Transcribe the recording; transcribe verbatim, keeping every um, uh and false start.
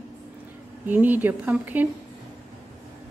You need your pumpkin.